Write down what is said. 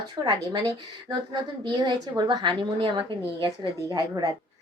বছর আগে, মানে নতুন নতুন বিয়ে হয়েছে বলবো, হানিমুনে আমাকে নিয়ে গেছিলো দীঘায় ঘোরাতে।